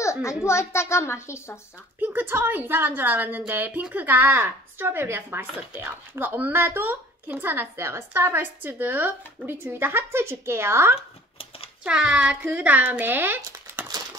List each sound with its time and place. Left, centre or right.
0.0 s a sound: left
0.5 s a child's voice: left
2.0 s a woman's voice: right
11.8 s a woman's voice: centre